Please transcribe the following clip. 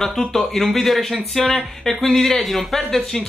Soprattutto in un video recensione, e quindi direi di non perderci in